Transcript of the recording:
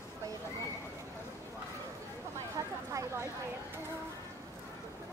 ไปแบบเนี้ย ทำไม พระชัดชัย100 เฟส